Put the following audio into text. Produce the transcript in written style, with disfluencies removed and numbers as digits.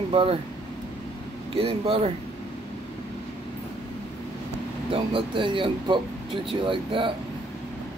Butter. Get him, Butter. Don't let that young pup treat you like that.